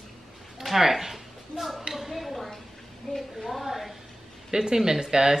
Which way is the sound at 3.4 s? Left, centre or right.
Centre.